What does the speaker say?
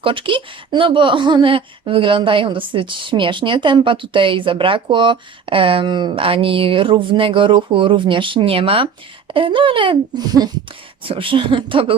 Skoczki, no bo one wyglądają dosyć śmiesznie. Tempa tutaj zabrakło, ani równego ruchu również nie ma. No ale cóż, to był